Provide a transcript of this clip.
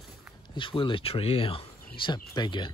This willow tree here, it's a big one.